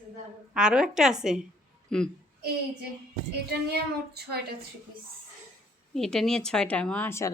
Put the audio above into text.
আরও একটা আছে। হুম। এই যে এটা নিয়ে মোট 6টা থ্রি পিস। এটা নিয়ে 6টা, মাশাআল্লাহ।